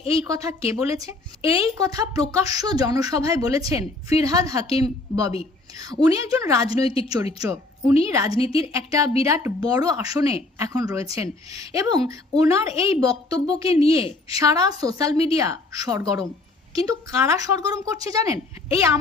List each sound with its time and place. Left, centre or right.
0.3 s a woman's voice: centre
6.8 s a woman's voice: left
7.3 s a woman's voice: centre
8.3 s a woman's voice: left
8.7 s a woman's voice: centre
13.7 s a woman's voice: left
14.3 s a woman's voice: centre
15.1 s a woman's voice: left
15.4 s a woman's voice: centre